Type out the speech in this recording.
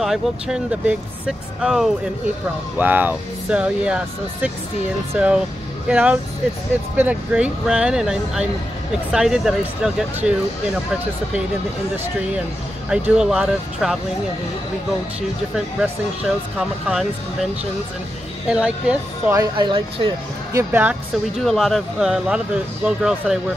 I will turn the big 6-0 in April. Wow. So yeah, so 60, and so you know, it's been a great run, and I'm excited that I still get to, you know, participate in the industry, and I do a lot of traveling, and we go to different wrestling shows, Comic-Cons, conventions, and like this. So I like to give back. So we do a lot of the Glow Girls that I work